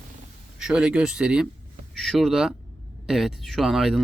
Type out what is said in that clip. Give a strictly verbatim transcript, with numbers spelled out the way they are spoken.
Şöyle göstereyim. Şurada, evet, şu an aydınlanıyor.